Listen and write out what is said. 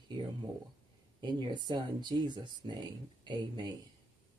hear more. In your Son, Jesus' name, amen.